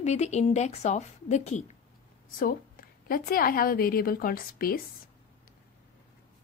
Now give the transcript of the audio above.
Be the index of the key. So let's say I have a variable called space.